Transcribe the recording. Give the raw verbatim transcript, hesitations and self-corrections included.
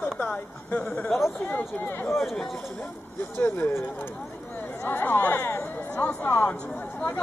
Tutaj! Zaraz przyjdę do ciebie. Dziewczyny. Dziewczyny. Trząsnąć! Trząsnąć!